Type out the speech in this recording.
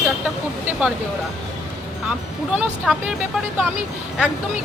একটা করতে পারবে ওরা। পুরনো স্টাফের ব্যাপারে তো আমি একদমই।